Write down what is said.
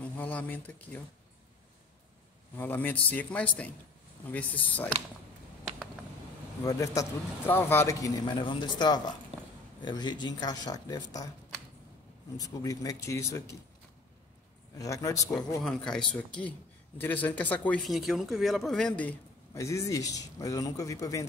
Um rolamento aqui, ó. Um rolamento seco, mas tem. Vamos ver se isso sai. Agora deve estar tudo travado aqui, né? Mas nós vamos destravar. É o jeito de encaixar que deve estar. Vamos descobrir como é que tira isso aqui. Já que nós descobrimos. Eu vou arrancar isso aqui. Interessante que essa coifinha aqui eu nunca vi ela para vender. Mas existe. Mas eu nunca vi para vender.